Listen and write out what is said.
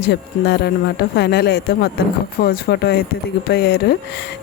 చెప్తున్నారు అనమాట. ఫైనల్ అయితే మొత్తానికి ఫోజ్ ఫోటో అయితే దిగిపోయారు.